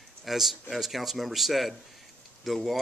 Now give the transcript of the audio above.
As council member said, the law.